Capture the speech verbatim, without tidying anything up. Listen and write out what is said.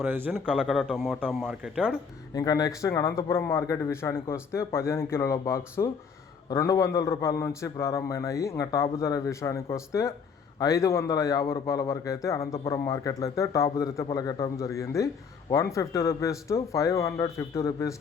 Price in Kalakada tomato market yard. ఇంకా next ఇంకా Anantapuram market విషయానికి వస్తే పదిహేను కిలోల బాక్సు రెండు వందల రూపాయల నుంచి ప్రారంభమైనాయి. ఇంకా టాప్ ధర విషయానికి వస్తే ఐదు వందల యాభై రూపాయల వరకు అయితే అనంతపురం మార్కెట్లో అయితే టాప్ ధర అయితే పలకటం జరిగింది. One fifty rupees to five hundred fifty rupees.